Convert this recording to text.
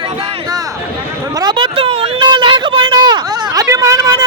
ప్రభుత్వం ఉన్నా లేకపోయినా అభిమానం.